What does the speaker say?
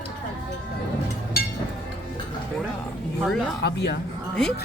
뭐라? 몰라. 밥이야. 에?